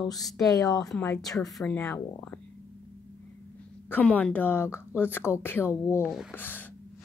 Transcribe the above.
Stay off my turf from now on. Come on, dog. Let's go kill wolves.